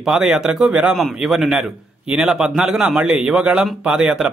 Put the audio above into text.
పాదయాత్రకు విరామం ఇవ్వనున్నారు. ఈ నెల 14న మళ్లీ యువగళం పాదయాత్ర.